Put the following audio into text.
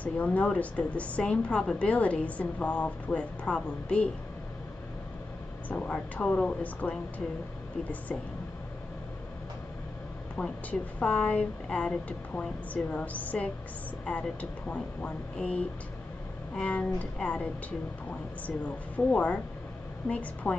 So you'll notice they're the same probabilities involved with problem B. So our total is going to be the same. 0.25 added to 0.06 added to 0.18 and added to 0.04 makes